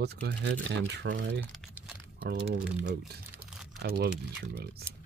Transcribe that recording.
Let's go ahead and try our little remote. I love these remotes.